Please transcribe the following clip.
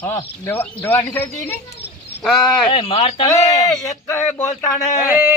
હા. દવા નહીં થતી ને? એ મારતા નહીં. એક બોલતા ને.